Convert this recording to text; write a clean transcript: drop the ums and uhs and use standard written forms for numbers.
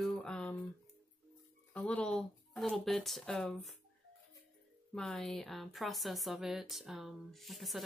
A little bit of my process of it. Like I said,